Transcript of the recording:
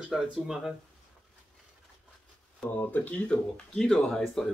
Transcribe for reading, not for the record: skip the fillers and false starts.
Stall zumachen. Der Guido. Guido heißt er.